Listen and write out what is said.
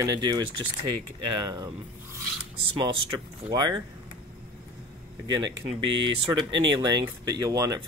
Going to do is just take a small strip of wire. Again, it can be sort of any length, but you'll want it